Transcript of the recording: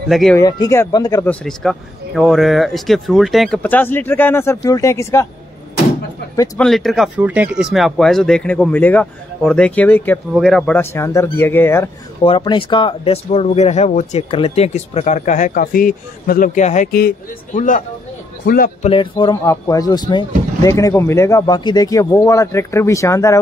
लगे हुए हैं, ठीक है। बंद कर दो सर इसका। और इसके fuel tank 50 litre का है ना sir, fuel tank इसका 55 लीटर का फ्यूल टैंक इसमें आपको है जो देखने को मिलेगा। और देखिए भाई कैप वगैरह बड़ा शानदार दिया गया है यार। और अपने इसका डैशबोर्ड वगैरह है वो चेक कर लेते हैं किस प्रकार का है। काफ़ी मतलब क्या है कि खुला खुला प्लेटफॉर्म आपको है जो इसमें देखने को मिलेगा। बाकी देखिए वो वाला ट्रैक्टर भी शानदार है।